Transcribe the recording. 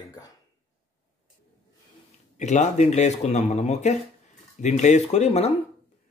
ఇంకా ఇట్లా దీంట్లో వేసుకుందాం మనం. ఓకే, దీంట్లో వేసుకొని మనం.